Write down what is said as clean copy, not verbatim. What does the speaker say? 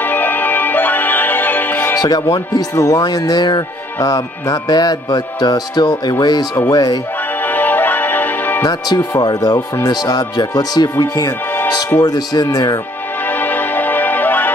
So I got one piece of the lion there. Not bad, but still a ways away. Not too far, though, from this object. Let's see if we can't score this in there.